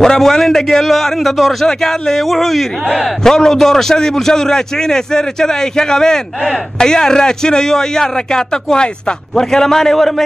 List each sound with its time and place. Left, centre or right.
0.0 s a man's voice: centre
3.3 s a man's voice: centre